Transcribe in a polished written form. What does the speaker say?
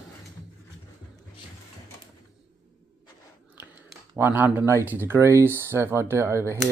180 degrees. So if I do it over here,